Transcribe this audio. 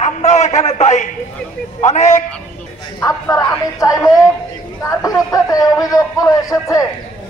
আমরাও এখানে দায়ী। অনেক আপনারা, আমি চাইবো তার বিরুদ্ধে যে অভিযোগগুলো এসেছে।